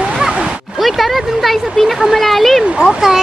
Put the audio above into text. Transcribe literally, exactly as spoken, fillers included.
Uy, tara, dun tayo sa pinakamalalim. Okay.